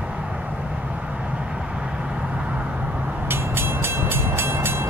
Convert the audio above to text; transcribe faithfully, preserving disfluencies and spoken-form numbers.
(no speech)